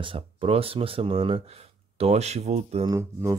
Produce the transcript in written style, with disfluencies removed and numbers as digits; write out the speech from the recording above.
Essa próxima semana, Toshi voltando no.